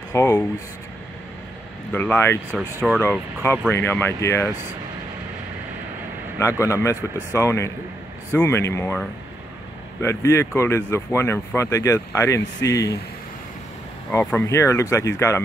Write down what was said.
Post. The lights are sort of covering them, I guess. Not gonna mess with the zoom anymore. That vehicle is the one in front, I guess. I didn't see. Oh, from here it looks like he's got a